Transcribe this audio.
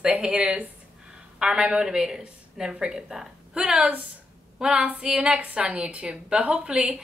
The haters are my motivators. Never forget that. Who knows when I'll see you next on YouTube, but hopefully